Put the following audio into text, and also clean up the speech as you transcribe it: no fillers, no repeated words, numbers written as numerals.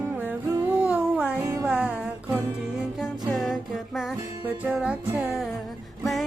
และรู้เอาไว้ว่าคนที่ยืนข้างเธอเกิดมาเพื่อจะรักเธอ ไม่